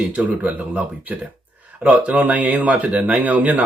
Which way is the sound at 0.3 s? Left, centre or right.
Right.